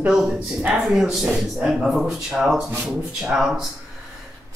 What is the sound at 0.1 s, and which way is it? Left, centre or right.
Speech, centre.